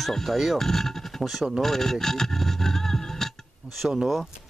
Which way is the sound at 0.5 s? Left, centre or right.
Centre.